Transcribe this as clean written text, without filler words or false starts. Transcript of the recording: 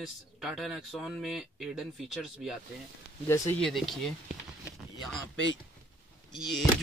Tata Nexon में hidden features भी आते हैं, जैसे ये देखिए यहाँ पे ये।